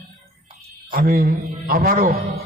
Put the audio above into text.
আমি আবারও।